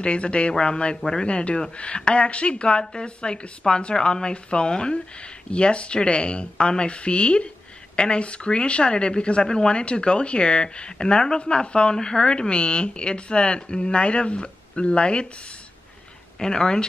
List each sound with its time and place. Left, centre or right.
0.0 s speech: left
16.3 s speech: centre